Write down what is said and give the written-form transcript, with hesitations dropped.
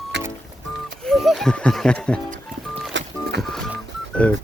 Evet.